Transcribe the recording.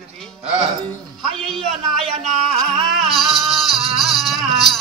అయ్యయ్యో నాయనా.